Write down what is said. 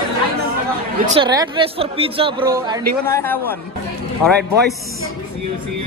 It's a rat race for pizza, bro, and even I have one. All right, boys. See you, see you.